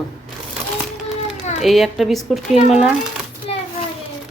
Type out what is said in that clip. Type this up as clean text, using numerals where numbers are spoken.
এই একটা বিস্কুট ক্রিমওয়ালা।